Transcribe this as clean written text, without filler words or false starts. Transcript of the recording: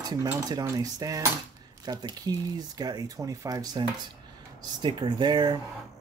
To mount it on a stand. Got the keys, got a 25-cent sticker there.